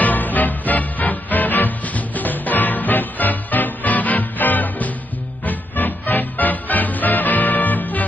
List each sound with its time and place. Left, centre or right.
0.0 s music: left